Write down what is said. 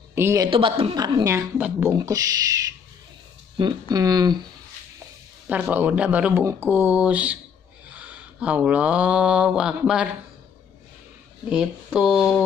Iya, itu buat tempatnya, buat bungkus. Ntar kalau udah baru bungkus. Allahu Akbar. Gitu.